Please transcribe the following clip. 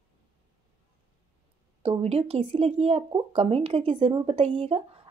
तो वीडियो कैसी लगी है आपको कमेंट करके ज़रूर बताइएगा।